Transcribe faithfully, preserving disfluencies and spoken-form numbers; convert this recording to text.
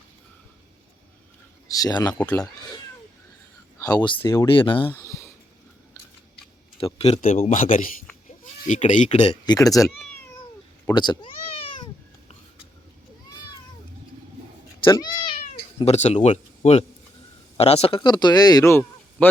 शहाणा कुठला. हवस तर एवढी आहे ना, तो फिरतोय बघ माघारी. इकडे इकडे इकडे चल, पुढे चल, चल बरं चल, वळ वळ. अरे असं का करतोय हिरो?